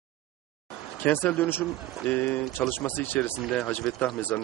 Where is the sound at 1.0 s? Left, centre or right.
Left.